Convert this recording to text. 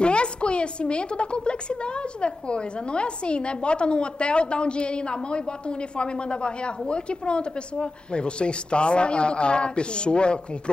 Desconhecimento da complexidade da coisa. Não é assim, né? Bota num hotel, dá um dinheirinho na mão e bota um uniforme e manda varrer a rua que pronto, a pessoa E você instala a pessoa com um